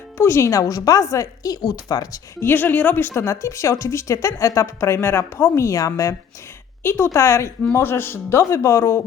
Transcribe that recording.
Później nałóż bazę i utwardź. Jeżeli robisz to na tipsie, oczywiście ten etap primera pomijamy. I tutaj możesz do wyboru.